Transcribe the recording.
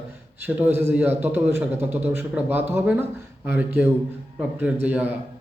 সেটা হয়েছে যে তত্ত্বাবধায়ক সরকার, তার তত্ত্বাবধায়ক সরকার বাদ হবে না। আর কেউ আপনার যে।